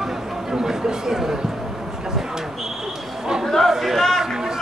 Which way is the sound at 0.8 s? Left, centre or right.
Centre.